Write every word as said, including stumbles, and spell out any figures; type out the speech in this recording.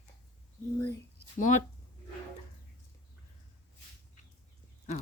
หมด